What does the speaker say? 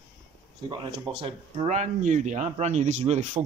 So you've got an edge on both sides. Brand new they are, brand new. This is really